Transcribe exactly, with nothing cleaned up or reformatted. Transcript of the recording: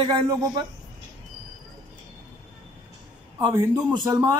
इन लोगों पर। अब हिंदू मुसलमान।